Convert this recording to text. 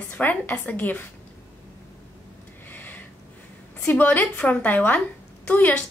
Friend as a gift. She bought it from Taiwan 2 years.